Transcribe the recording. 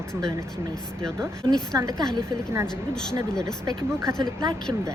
Altında yönetilmeyi istiyordu. Bunu İslam'daki halifelik inancı gibi düşünebiliriz. Peki bu Katolikler kimdi?